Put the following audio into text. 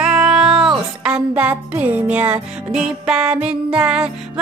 안 바쁘면 오늘 밤은 나와.